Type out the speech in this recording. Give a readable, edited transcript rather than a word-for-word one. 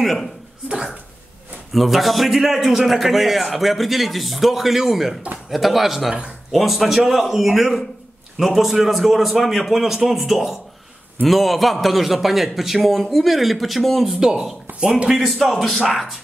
Умер. Но вы Так определяйте уже наконец. Вы определитесь, сдох или умер. Это важно. Он сначала умер, но после разговора с вами я понял, что он сдох. Но вам-то нужно понять, почему он умер или почему он сдох. Он перестал дышать.